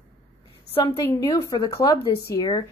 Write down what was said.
Something new for the club this year